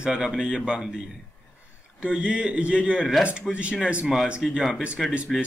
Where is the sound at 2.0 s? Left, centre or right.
Right; by 4.8 s centre.